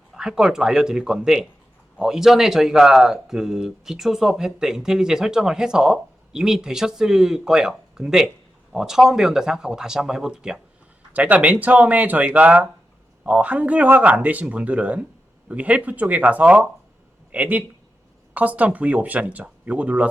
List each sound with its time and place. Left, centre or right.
0.1 s speech: centre
11.1 s speech: centre